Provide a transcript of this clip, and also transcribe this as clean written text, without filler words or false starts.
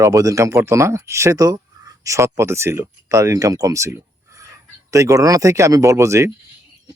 অবৈধ ইনকাম করতো না, সে তো সৎ পথে ছিল, তার ইনকাম কম ছিল। তো এই ঘটনা থেকে আমি বলবো যে